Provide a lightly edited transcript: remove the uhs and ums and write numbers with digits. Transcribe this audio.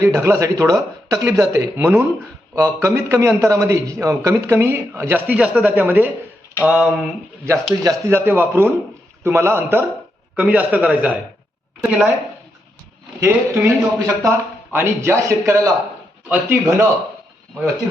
ढकलासाठी थोडं तकलीफ जाते. म्हणून कमीत कमी अंतरामध्ये, कमीत कमी जास्तीत जास्त दात्यामध्ये जास्तीत जास्ती जाते वापरून तुम्हाला अंतर कमी जास्त करायचं आहे. केलं आहे हे तुम्ही वापरू शकता. आणि ज्या शेतकऱ्याला अति घन अति